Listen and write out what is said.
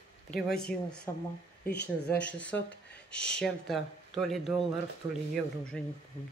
Привозила сама. Лично за 600 с чем-то, то ли долларов, то ли евро, уже не помню.